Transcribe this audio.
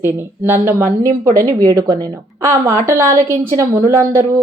నన్ను మన్నింపుడని వేడుకొనెను. ఆ మాటలాలకించిన మునులందరూ